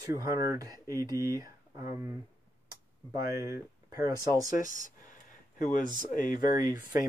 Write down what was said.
200 AD by Paracelsus, who was a very